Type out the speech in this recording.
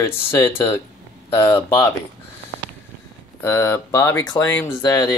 Said to Bobby. Bobby claims that